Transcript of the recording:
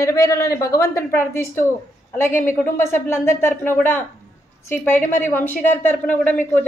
నెరవేరాలని భగవంతుని ప్రార్థిస్తూ, అలాగే మీ కుటుంబ సభ్యులందరి తరపున కూడా, శ్రీ పైడిమర్రి వంశీ గారి తరపున కూడా మీకు.